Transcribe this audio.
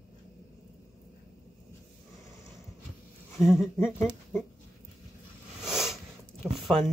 Fun.